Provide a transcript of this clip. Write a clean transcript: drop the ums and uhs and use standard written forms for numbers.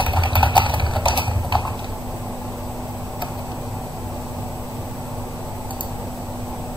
(no speech)